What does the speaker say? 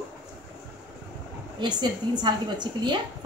1 से 3 साल के बच्चे के लिए।